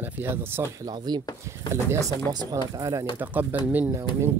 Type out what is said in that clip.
في هذا الصرح العظيم الذي أسأل الله سبحانه وتعالى أن يتقبل منا ومنكم.